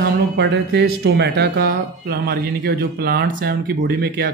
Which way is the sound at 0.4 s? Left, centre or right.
Right.